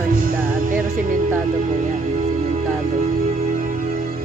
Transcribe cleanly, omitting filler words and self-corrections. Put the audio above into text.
Yung daan. Pero sementado po yan. Sementado.